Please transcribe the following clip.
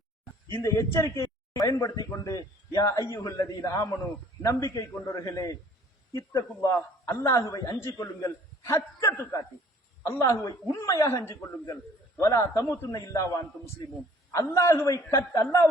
இந்த எச்சரிக்கையை பயன்படுத்தி கொண்டு, யா ஐயுஹல்லதீன ஆமனு, நம்பிக்கை கொண்டவர்களே, இத்தகுல்லாஹ், அல்லாஹுவை அஞ்சிக் கொள்ளுங்கள், ஹக்க துகாத்தி, அல்லாஹுவை உண்மையாக அஞ்சிக் கொள்ளுங்கள், வலா தமுத்துன்ன இல்லா வான்தும் முஸ்லிமூன், அல்லாஹுவை.